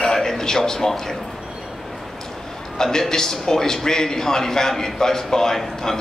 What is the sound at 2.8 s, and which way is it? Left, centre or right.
Speech, centre.